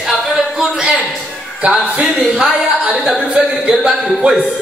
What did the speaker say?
A very good end. Kan fi nihaya al ita bi fekir gel bakir kwes.